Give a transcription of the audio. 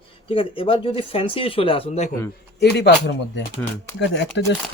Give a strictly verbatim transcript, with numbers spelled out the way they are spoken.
ঠিক আছে, এবার যদি ফ্যান্সি চলে আসুন, দেখুন এডি পাথরের মধ্যে। হুম। ঠিক আছে, একটা জাস্ট।